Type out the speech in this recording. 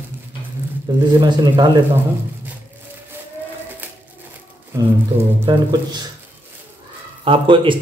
जल्दी से मैं इसे निकाल लेता हूँ। तो फ्रेंड कुछ आपको इस